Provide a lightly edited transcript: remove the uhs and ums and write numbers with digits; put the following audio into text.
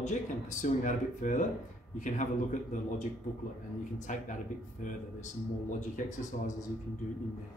Logic and pursuing that a bit further, you can have a look at the logic booklet and you can take that a bit further. There's some more logic exercises you can do in there.